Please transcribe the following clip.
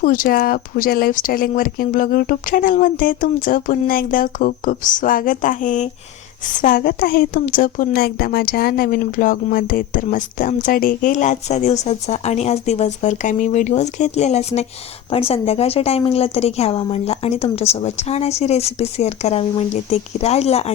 Pooja, Pooja life styling working blog YouTube चॅनलमध्ये तुमचं पुन्हा एकदा खूप खूप स्वागत आहे. स्वागत आहे तुमचं पुन्हा एकदा माझ्या नवीन ब्लॉगमध्ये. तर मस्त आमचा डे गेला आजचा दिवसाचा आणि आज दिवसभर काय मी व्हिडिओज घेतलेलाच नाही, पण संध्याकाळच्या टायमिंगला तरी घ्यावा म्हणला आणि तुमच्यासोबत छान अशी रेसिपी शेअर करावी म्हणली ते की राजला.